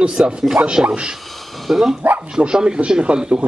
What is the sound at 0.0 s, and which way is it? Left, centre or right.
Speech, right.